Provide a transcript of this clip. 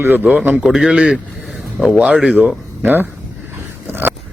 ಇರೋದು ನಮ್ಮ ಕೊಡಿಗೇಹಳ್ಳಿ ವಾರ್ಡ್ ಇದು.